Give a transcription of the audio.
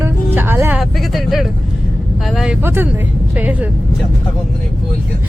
చాలా హ్యాపీగా తింటాడు, అలా అయిపోతుంది ఫేస్. చెత్తగా ఉంది నీ పోలిక.